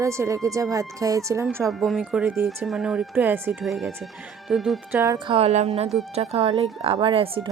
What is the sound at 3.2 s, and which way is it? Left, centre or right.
Speech, right.